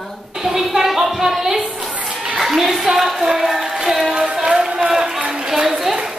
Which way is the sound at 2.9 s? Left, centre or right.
Centre.